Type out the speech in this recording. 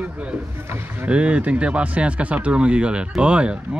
Ei, tem que ter paciência com essa turma aqui, galera. Olha, não